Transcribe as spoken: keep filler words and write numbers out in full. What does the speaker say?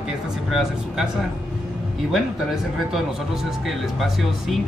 Que esta siempre va a ser su casa. Y bueno, tal vez el reto de nosotros es que el espacio sin